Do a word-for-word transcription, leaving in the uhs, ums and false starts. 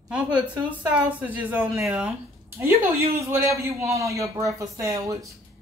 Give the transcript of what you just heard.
I'm gonna put two sausages on there. And you can use whatever you want on your breakfast sandwich.